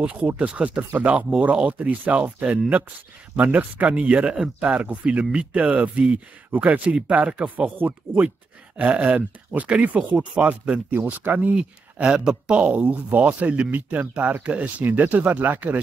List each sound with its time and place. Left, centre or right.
0.0 s speech: right
8.1 s speech: right
8.7 s speech: right
11.5 s speech: right
14.8 s speech: right